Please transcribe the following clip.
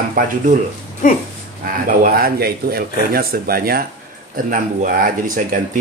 Tanpa judul. Nah, bawaan yaitu elko-nya sebanyak 6 buah. Jadi saya ganti